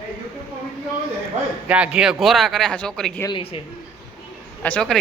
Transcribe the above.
આ ઘોરા કરે, આ છોકરી ઘેલી છે, આ છોકરી.